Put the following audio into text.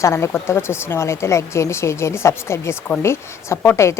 ఛానల్ని కొత్తగా చూస్తున్న వాళ్ళైతే లైక్ చేయండి, షేర్ చేయండి, సబ్స్క్రైబ్ చేసుకోండి. సపోర్ట్ అయితే.